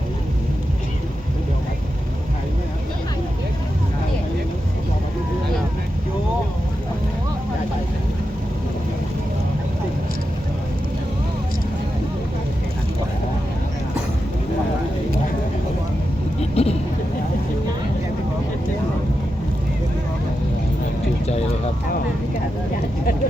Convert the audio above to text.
จุใจเลยครับ